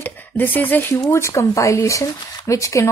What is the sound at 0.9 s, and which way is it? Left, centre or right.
Speech, left.